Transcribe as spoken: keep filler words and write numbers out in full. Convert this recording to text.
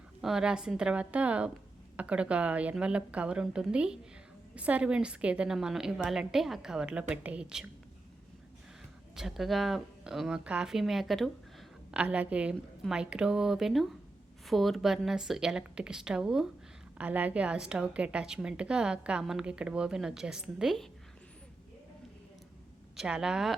రాసిన తర్వాత అక్కడ ఒక ఎన్వలప్ కవర్ ఉంటుంది. సర్వెంట్స్కి ఏదైనా మనం ఇవ్వాలంటే ఆ కవర్లో పెట్టేయచ్చు. చక్కగా కాఫీ మేకరు, అలాగే micro oven, four burners electric stove, అలాగే ఆ స్టవ్కి అటాచ్మెంట్గా కామన్గా ఇక్కడ ఓవెన్ వచ్చేస్తుంది. చాలా.